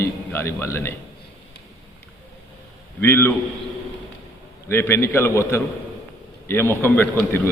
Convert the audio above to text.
గారి వల్లనే. వీళ్ళు రేపు ఎన్నికలు పోతారు, ఏ ముఖం పెట్టుకొని తిరుగుతారు.